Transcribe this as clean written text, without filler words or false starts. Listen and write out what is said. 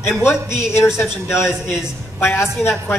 And what the interception does is by asking that question.